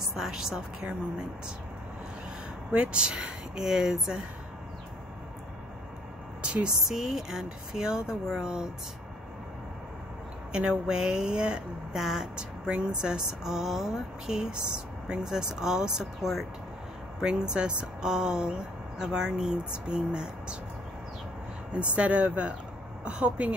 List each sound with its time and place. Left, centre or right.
0.1 s speech: centre
2.7 s speech: right
6.4 s a woman's voice: right
6.9 s speech: centre
10.5 s speech: centre
17.2 s speech: centre
21.7 s speech: right